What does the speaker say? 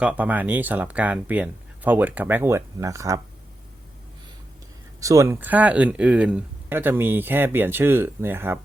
ก็ประมาณนี้สำหรับการเปลี่ยน forward กับ backward นะครับ ส่วนค่าอื่นๆ ก็จะมีแค่เปลี่ยนชื่อเนี่ยครับ